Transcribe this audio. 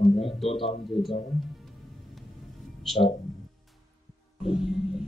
பண்ணுறேன். தோத்தாலும் ஜெயித்தாலும் ஷேர் பண்ணுறேன்.